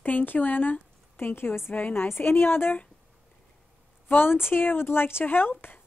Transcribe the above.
Thank you, Anna. Thank you. It's very nice. Any other volunteer would like to help?